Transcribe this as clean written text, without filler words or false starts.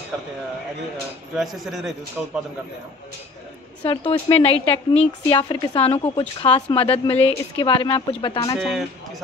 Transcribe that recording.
करते हैं, जो एसेसरीज रहती है उसका उत्पादन करते हैं हम। सर, तो इसमें नई टेक्निक्स या फिर किसानों को कुछ खास मदद मिले, इसके बारे में आप कुछ बताना चाहेंगे?